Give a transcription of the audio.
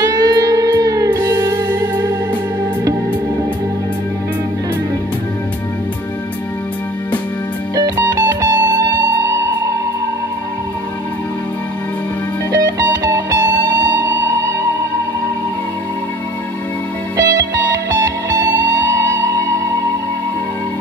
(no speech)